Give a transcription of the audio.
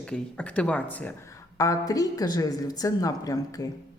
Активація. А трійка жезлів — це напрямки.